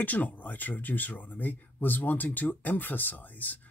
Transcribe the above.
Original writer of Deuteronomy was wanting to emphasize